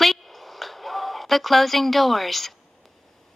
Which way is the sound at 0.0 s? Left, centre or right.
Centre.